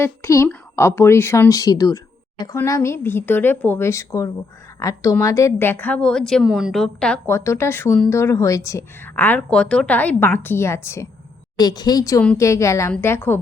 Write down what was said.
Theme operation সিঁদুর। এখন আমি ভিতরে প্রবেশ করব আর তোমাদের দেখাবো যে মণ্ডপটা কতটা সুন্দর হয়েছে আর কতটাই বাকি আছে। দেখেই চমকে গেলাম। দেখো।